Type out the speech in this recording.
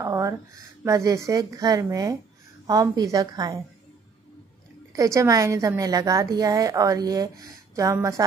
और मज़े से घर में होम पिज़्ज़ा खाएं। केचप मायोनीज़ हमने लगा दिया है और ये जो हम मसाला।